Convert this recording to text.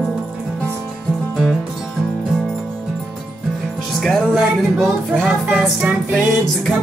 She's got a lightning bolt for how fast time fades. A